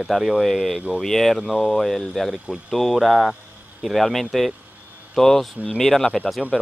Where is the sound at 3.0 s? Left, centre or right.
Centre.